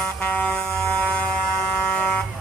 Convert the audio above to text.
(no speech)